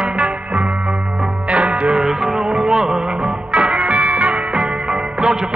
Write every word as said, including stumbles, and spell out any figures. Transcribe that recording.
And there's no one. Don't you?